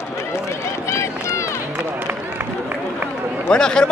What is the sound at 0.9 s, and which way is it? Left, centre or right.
Run, left.